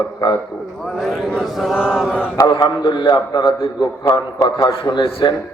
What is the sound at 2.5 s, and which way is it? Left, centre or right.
A man's voice, left.